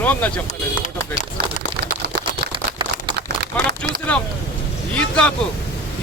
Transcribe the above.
గర్వంగా చెప్తాను కోటంరెడ్డి. మనం చూసినాం ఈద్గాకు.